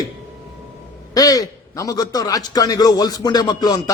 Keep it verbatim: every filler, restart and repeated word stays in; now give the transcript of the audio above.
ಏ, ನಮಗ್ ಗೊತ್ತು ರಾಜಕಾರಣಿಗಳು ಹೊಲ್ಸ್ಮುಂಡೆ ಮಕ್ಕಳು ಅಂತ.